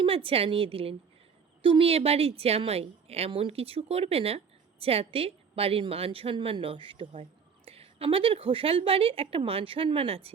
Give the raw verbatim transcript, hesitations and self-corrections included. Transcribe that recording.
মা জানিয়ে দিলেন, তুমি এ বাড়ির জামাই, এমন কিছু করবে না যাতে বাড়ির মান সম্মান নষ্ট হয়। আমাদের ঘোষাল বাড়ির একটা মান সম্মান আছে।